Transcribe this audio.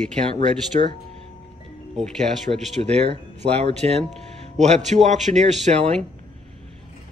Account register, old cash register there, flour tin. We'll have two auctioneers selling.